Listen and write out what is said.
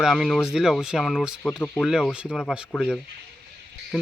আমি নোটস দিলে অবশ্যই আমার নোটসপত্র পড়লে অবশ্যই তোমরা পাস করে যাবে।